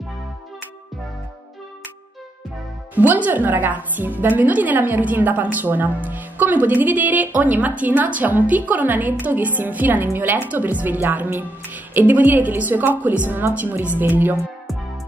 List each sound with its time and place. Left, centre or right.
2.9 s a woman's voice: right